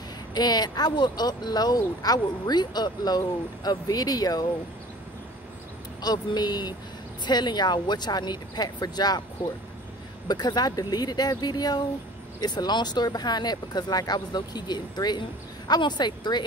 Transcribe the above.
And I will re-upload a video of me telling y'all what y'all need to pack for Job Corps, because I deleted that video. It's a long story behind that, because like I was low-key getting threatened. I won't say threatened.